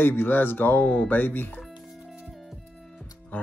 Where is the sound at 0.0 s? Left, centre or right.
Left.